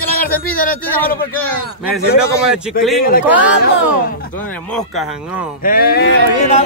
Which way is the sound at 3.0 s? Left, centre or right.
Left.